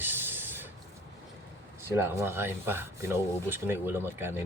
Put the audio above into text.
Sila kumakain pa. Pinauubos ko na yung ulam at kanin.